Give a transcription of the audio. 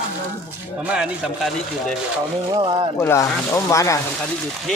มาม่านี่สำคัญที่สุดเลย เขานึงว่า เวลาอมหวานอ่ะ สำคัญที่สุด